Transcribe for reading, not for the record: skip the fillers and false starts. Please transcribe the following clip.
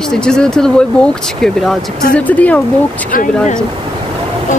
İşte cızırtılı boğuk çıkıyor birazcık. Cızırtı değil ama boğuk çıkıyor birazcık.